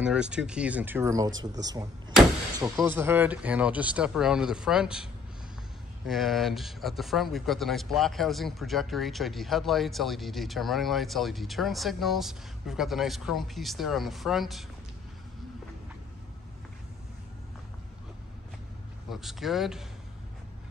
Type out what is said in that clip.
And there is two keys and two remotes with this one. So we'll close the hood and I'll just step around to the front. And at the front, we've got the nice black housing, projector HID headlights, LED daytime running lights, LED turn signals. We've got the nice chrome piece there on the front. Looks good.